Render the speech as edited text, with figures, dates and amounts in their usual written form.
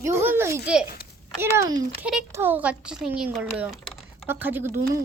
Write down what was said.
이걸로 이제 이런 캐릭터 같이 생긴 걸로요. 막 가지고 노는.